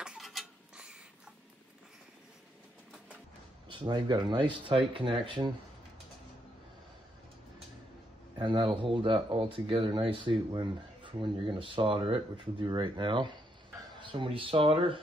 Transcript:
So now you've got a nice tight connection, and that'll hold that all together nicely when you're going to solder it, which we'll do right now. So when you solder,